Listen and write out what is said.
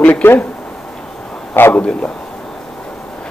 ಹೋಗ್ಲಿಕ್ಕೆ ಆಗುದಿಲ್ಲ.